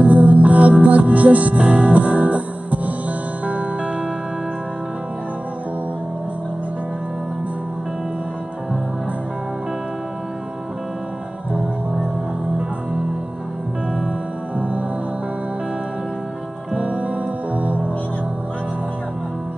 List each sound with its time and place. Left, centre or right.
0.0 s music: right
1.7 s music: right
2.0 s music: right
14.6 s music: right
16.7 s music: right